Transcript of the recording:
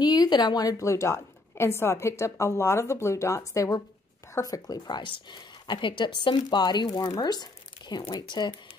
Knew that I wanted Bluedot, and so I picked up a lot of the Blue Dots. They were perfectly priced. I picked up some body warmers. Can't wait to